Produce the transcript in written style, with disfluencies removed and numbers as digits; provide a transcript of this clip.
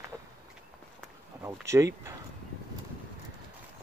An old Jeep.